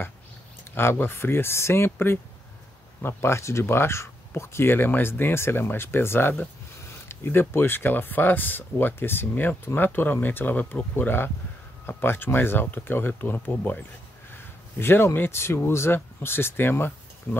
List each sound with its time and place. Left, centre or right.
0.7 s speech: left